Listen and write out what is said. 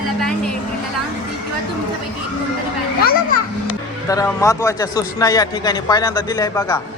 Band एंट्रीला लावून देतील किंवा तुमच्यापैकी एक कोणतरी बँड. तर महत्त्वाच्या सूचना या ठिकाणी पहिल्यांदा दिल्या आहे बघा.